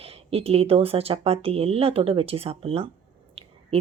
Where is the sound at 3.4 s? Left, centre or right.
Right.